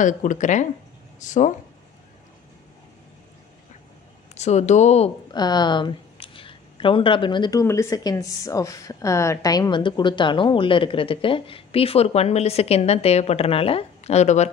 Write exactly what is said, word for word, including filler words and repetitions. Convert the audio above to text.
அது கொடுக்குறேன். So so though round robin வந்து two milli seconds of time வந்து கொடுத்தாலும் உள்ளே இருக்கிறதுக்கு பி ஃபோருக்கு one milli second தான் தேவைப்படுறனால அதோட ஒர்க்.